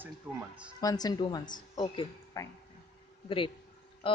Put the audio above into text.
In 2 months. Once in 2 months. Okay, fine. Great.